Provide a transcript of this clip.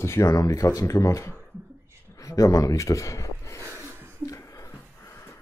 Sich hier einer um die Katzen kümmert. Ja, man riecht es.